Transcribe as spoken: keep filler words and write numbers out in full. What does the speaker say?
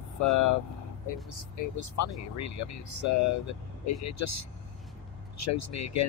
Um, it was it was funny, really. I mean, it's, uh, it, it just shows me again.